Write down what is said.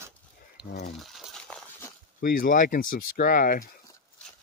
Please like and subscribe.